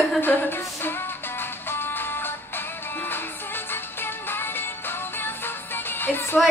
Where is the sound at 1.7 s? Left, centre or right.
Left.